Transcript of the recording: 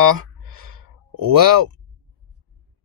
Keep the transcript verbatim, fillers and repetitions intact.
Well,